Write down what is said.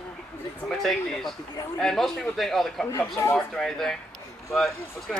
I'm going to take these, and most people think, oh, the cups are marked or anything, but what's going to